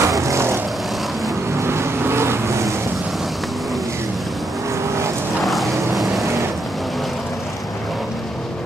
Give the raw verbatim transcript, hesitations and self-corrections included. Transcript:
(no speech)